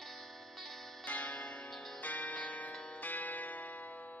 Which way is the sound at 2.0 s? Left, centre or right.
Left.